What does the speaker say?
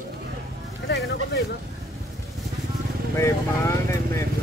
Cái này nó có mềm không? Mềm mà, này mềm.